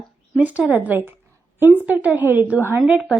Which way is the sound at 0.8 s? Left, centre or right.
Right.